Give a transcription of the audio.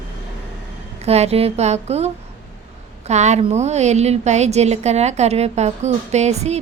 కరివేపాకు, కారము, ఎల్లుల్లిపాయ, జీలకర్ర, కరివేపాకు, ఉప్పేసి.